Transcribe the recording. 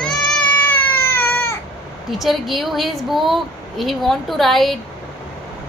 Teacher give his book, he want to write.